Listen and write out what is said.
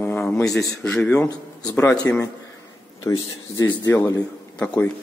Мы здесь живем с братьями. То есть здесь сделали такой.